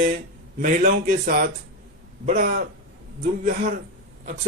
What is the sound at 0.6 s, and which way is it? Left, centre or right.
Speech, right.